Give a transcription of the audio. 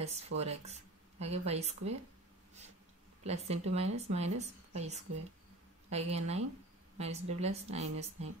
Plus 4x. అలాగే y square plus into minus minus y square. అలాగే 9 minus into plus minus 9.